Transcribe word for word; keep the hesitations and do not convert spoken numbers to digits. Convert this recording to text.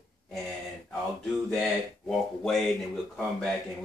And I'll do that, walk away, and then we'll come back and